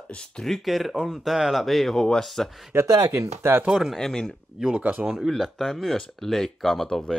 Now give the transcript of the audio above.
Stryker on täällä VHS. Ja tää Thorn Emin julkaisu on yllättäen myös leikkaamaton.